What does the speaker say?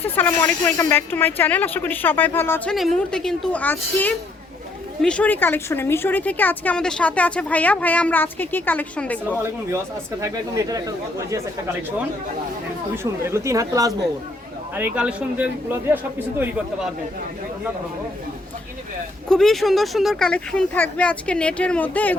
আসসালামু আলাইকুম, welcome back to my channel. আশা করি সবাই ভালো আছেন। এই মুহূর্তে কিন্তু আজকে মিশরি কালেকশনে, মিশরি থেকে আজকে আমাদের সাথে আছে ভাইয়া। ভাইয়া, আমরা আজকে কি কালেকশন দেখব? আসসালামু আলাইকুম ভিউয়ার্স, আজকে থাকবে একদম নেটের একটা গর্জিয়াস একটা কালেকশন, খুবই সুন্দর। এগুলো 3 হাত প্লাস বহর। আর এই কালেকশন গুলো দিয়ে সবকিছু তৈরি করতে পারবেন। খুবই সুন্দর সুন্দর কালেকশন থাকবে আজকে নেটের মধ্যে।